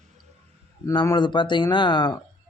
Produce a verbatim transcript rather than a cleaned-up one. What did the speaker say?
நம்மளது பார்த்தீங்கன்னா.